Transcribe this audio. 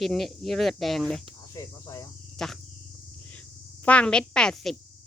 กินเนี่ยเลือดแดงเลย หาเศษมาใส่เอา จ้ะ ฟางเม็ด80